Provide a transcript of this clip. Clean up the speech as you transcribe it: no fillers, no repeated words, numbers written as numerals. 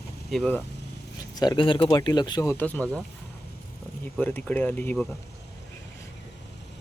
हे बघा, सारखं सारखं पाठी लक्ष होतंच माझा. ही परत इकडे आली, ही बघा.